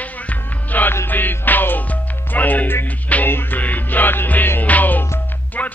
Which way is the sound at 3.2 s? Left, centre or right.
Left.